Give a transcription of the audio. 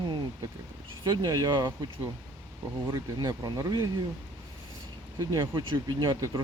Ну, таке, коротше. Сьогодні я хочу поговорити не про Норвегію. Сьогодні я хочу підняти трошки.